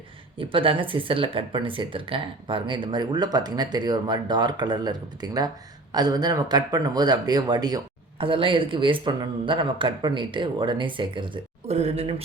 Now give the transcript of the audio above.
இப்போ தாங்க சிசரில் கட் பண்ணி சேர்த்துருக்கேன். பாருங்கள், இந்த மாதிரி உள்ளே பார்த்தீங்கன்னா தெரியும், ஒரு மாதிரி டார்க் கலரில் இருக்குது பார்த்தீங்களா? அது வந்து நம்ம கட் பண்ணும்போது அப்படியே வடியும். அதெல்லாம் எதுக்கு வேஸ்ட் பண்ணணும்னு தான் நம்ம கட் பண்ணிவிட்டு உடனே சேர்க்குறது. ஒரு 2 நிமிஷம்.